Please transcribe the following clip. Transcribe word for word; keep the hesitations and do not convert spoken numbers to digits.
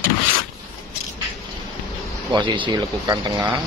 Posisi lekukan tengah.